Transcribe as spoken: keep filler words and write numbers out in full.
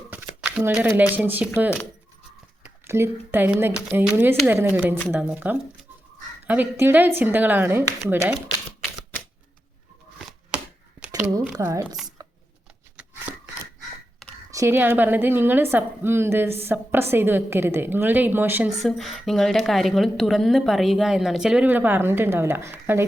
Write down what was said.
നിങ്ങളുടെ റിലേഷൻഷിപ്പ് തരുന്ന, യൂണിവേഴ്സ് തരുന്ന ഗൈഡൻസ് എന്താണെന്ന് നോക്കാം. ആ വ്യക്തിയുടെ ചിന്തകളാണ് ഇവിടെ. Two cards. ശരിയാണ് പറഞ്ഞത്. നിങ്ങൾ സപ് ഇത് സപ്രസ് ചെയ്ത് വെക്കരുത്. നിങ്ങളുടെ ഇമോഷൻസും നിങ്ങളുടെ കാര്യങ്ങളും തുറന്ന് പറയുക എന്നാണ്. ചിലവർ ഇവിടെ പറഞ്ഞിട്ടുണ്ടാവില്ല. കാരണം.